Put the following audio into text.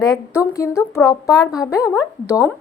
একদম কিন্তু প্রপারভাবে আমার দম।